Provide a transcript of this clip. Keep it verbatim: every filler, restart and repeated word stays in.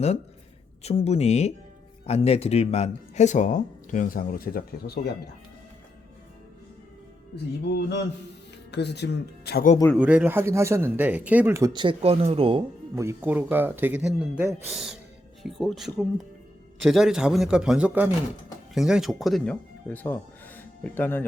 충분히 안내 드릴만 해서 동영상으로 제작해서 소개합니다. 그래서 이분은 그래서 지금 작업을 의뢰를 하긴 하셨는데 케이블 교체 건으로 뭐 입고가 되긴 했는데 이거 지금 제자리 잡으니까 변속감이 굉장히 좋거든요. 그래서 일단은.